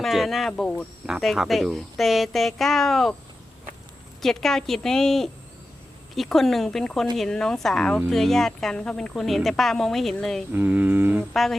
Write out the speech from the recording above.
มาหน้าโบสถ์ นะ แต่ พาไปดู แต่9797นี่อีกคนหนึ่งเป็นคนเห็นน้องสาวเครือญาติกันเขาเป็นคนเห็นแต่ป้ามองไม่เห็นเลย อืม ป้าก็